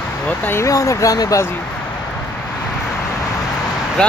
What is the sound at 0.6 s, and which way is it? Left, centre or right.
Speech, left.